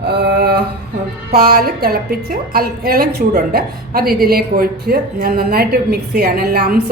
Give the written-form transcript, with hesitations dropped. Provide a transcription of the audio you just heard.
പാല് തിളപ്പിച്ച് ഇളം ചൂടുണ്ട്, അത് ഇതിലേക്ക് ഒഴിച്ച് ഞാൻ നന്നായിട്ട് മിക്സ് ചെയ്യാണ്. ലംസ്.